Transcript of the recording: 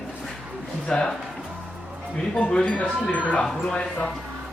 진짜요? 유니폼 보여주니까 친구들이 별로 안 부러워했어.